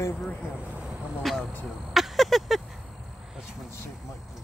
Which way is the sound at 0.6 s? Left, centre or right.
Centre.